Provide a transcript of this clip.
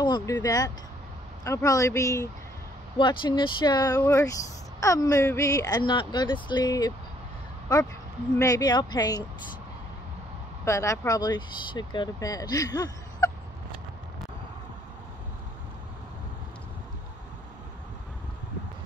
Won't do that. I'll probably be watching a show or a movie and not go to sleep. Or maybe I'll paint. But I probably should go to bed.